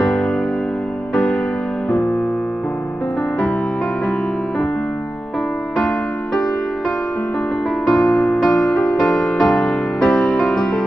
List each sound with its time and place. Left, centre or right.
1.1 s music: centre
1.9 s music: left
5.8 s music: centre
7.9 s music: left
9.0 s music: centre